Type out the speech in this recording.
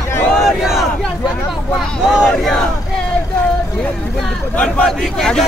Ganpati.